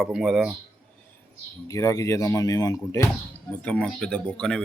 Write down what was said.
పాపం కదా, గిరాకీ చేద్దామని మేము అనుకుంటే మొత్తం మాకు పెద్ద బొక్కనే.